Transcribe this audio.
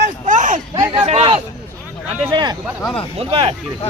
ಮುಂದ್ ಬಾ.